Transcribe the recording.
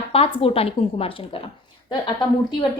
5 बोटांनी कुंकुमार्चन करा. तर आता मूर्तीवरती.